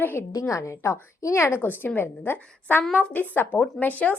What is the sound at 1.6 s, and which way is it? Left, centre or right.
Speech, left.